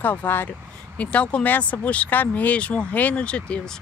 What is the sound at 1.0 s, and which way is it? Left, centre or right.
A woman's voice, left.